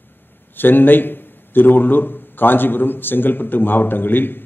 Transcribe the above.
சென்னை, திருவள்ளூர், காஞ்சிபுரம், செங்கல்பட்டு மாவட்டங்களில்.